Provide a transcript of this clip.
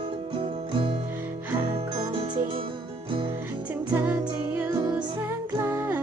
หากความจริง ถึงเธอจะอยู่แสนไกล